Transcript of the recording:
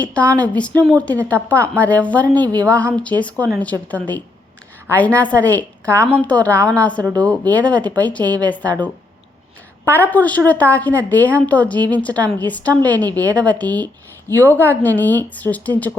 తాను విష్ణుమూర్తిని తప్ప మరెవ్వరిని వివాహం చేసుకోనని చెబుతుంది. అయినా సరే కామంతో రావణాసురుడు వేదవతిపై చేయివేస్తాడు. పరపురుషుడు తాకిన దేహంతో జీవించటం ఇష్టం లేని వేదవతి యోగాగ్నిని సృష్టించుకో.